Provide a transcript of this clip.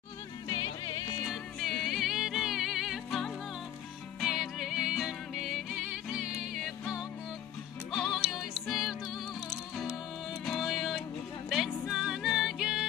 Biri yün biri pamuk, biri yün biri pamuk. Oy oy sevdum, oy oy, ben sana.